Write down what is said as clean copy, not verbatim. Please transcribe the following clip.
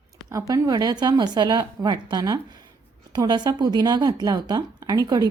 आपण वड्याचा मसाला वाटताना थोडासा पुदिना घातला होता आणि कढी.